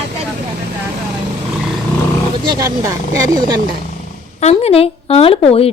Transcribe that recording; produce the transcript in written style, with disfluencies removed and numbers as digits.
കണ്ട കയറിയത് കണ്ട. അങ്ങനെ ആൾ പോയി.